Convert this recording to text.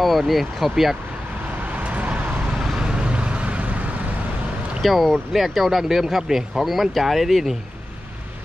นี่ข้าวเปียก เจ้าแรกเจ้าดั้งเดิมครับนี่ของมันจ๋าเลยดินี่